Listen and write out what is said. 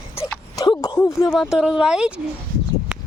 To gówno ma to rozwalić?